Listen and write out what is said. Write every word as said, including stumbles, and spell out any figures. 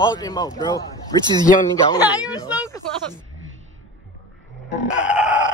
Talking about, bro? Richest young nigga out here, bro. You're so close.